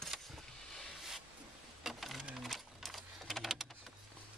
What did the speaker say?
And then